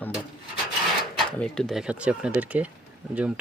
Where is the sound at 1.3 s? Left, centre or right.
Centre.